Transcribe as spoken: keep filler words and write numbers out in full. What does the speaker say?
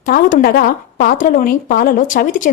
తాగుతుండగా పాత్రలోని పాలలో చవితి.